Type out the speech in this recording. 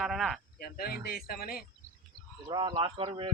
ఎంత ఇంత ఇస్తామని. ఇప్పుడు లాస్ట్ వరకు.